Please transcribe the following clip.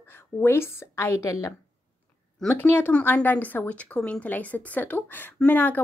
ወይስ አይደለም? ምክንያቱም አንዳንድ ሰዎች comment ላይ ስትሰጡ ምን